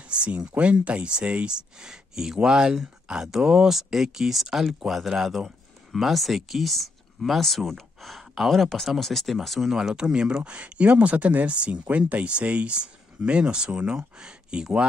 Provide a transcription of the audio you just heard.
56 igual a 2x al cuadrado más x más 1. Ahora pasamos este más 1 al otro miembro y vamos a tener 56 menos 1 igual.